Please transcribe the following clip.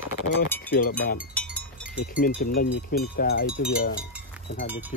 អូយខ្វៀលបានវាគ្មានចំណេញវាគ្មានការអីទៅវាគេថាវា។